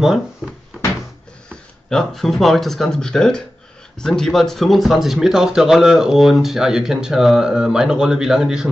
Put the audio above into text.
Mal. Ja, fünfmal habe ich das Ganze bestellt. Es sind jeweils 25 Meter auf der Rolle und ja, ihr kennt ja meine Rolle, wie lange die schon